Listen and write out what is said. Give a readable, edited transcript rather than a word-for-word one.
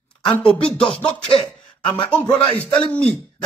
And Obi does not care. And my own brother is telling me.